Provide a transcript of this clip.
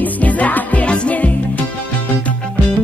Písně z rádia zněj.